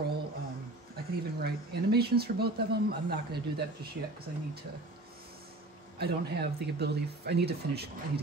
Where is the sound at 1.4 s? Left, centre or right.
Right.